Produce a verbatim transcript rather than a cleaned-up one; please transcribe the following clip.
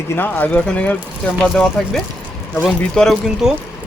কিনা। আর এখানে চেম্বার দেওয়া থাকবে এবং ভিতরেও কিন্তু।